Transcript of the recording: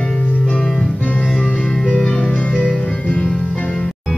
(no speech)